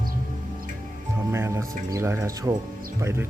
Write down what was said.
พระแม่ลักษมีราชาโชคไปด้วย